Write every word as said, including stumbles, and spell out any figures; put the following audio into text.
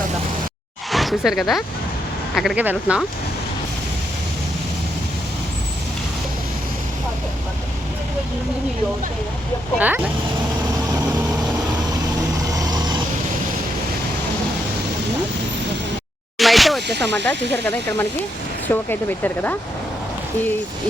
చూద్దాం. చూసారు కదా, అక్కడికే వెళ్తున్నాం. ఆ? అయితే వచ్చేసామంట. చూసారు కదా, ఇక్కడ మనకి షోకి అయితే పెట్టారు కదా. ఈ.